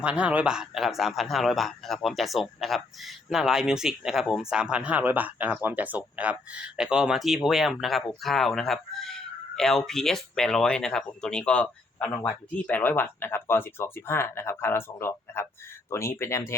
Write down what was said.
3,500 บาทนะครับ3,500 บาทนะครับพร้อมจัดส่งนะครับหน้าไลน์มิวสิกนะครับผม3,500 บาทนะครับพร้อมจัดส่งนะครับแล้วก็มาที่ Power Amp นะครับผมข้าวนะครับ LPS 800 นะครับผมตัวนี้ก็กำลังวัตต์อยู่ที่ 800 วัตต์นะครับก็ 12 15 นะครับค่าละ 2 ดอกนะครับตัวนี้เป็นแอมแท้